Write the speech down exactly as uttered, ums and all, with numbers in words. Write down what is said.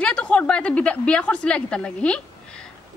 যেহেতু করবা এতে বিয়া করছিলা কিতার লাগে? হি।